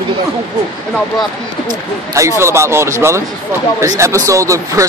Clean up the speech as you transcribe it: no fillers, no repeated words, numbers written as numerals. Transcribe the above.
How you feel about all this, brother? This episode of